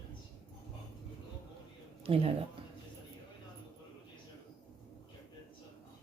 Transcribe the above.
ఇలాగా.